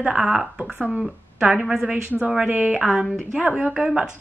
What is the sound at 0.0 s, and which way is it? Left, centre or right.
A woman's voice, centre.